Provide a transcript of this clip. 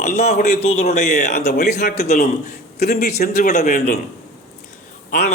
அல்லாஹுடைய தூதருடைய அந்த வழிகாட்டுதலும் திரும்பி சென்றுவிட வேண்டும். ஆனால்